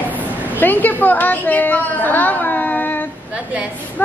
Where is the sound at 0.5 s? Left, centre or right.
Left.